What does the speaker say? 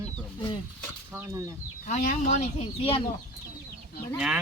เออเขาอันนั้นแหละเขายังหมอนี่แข่งเซียน ยัง